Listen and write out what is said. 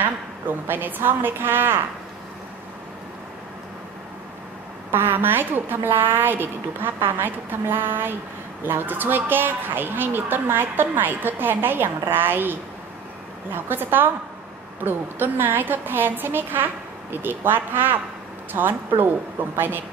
ำลงไปในช่องเลยค่ะ ป่าไม้ถูกทำลายเด็กๆดูภาพป่าไม้ถูกทำลายเราจะช่วยแก้ไขให้มีต้นไม้ต้นใหม่ทดแทนได้อย่างไร เราก็จะต้อง ปลูกต้นไม้ทดแทนใช่ไหมคะเด็กๆวาดภาพช้อนปลูกลงไปใน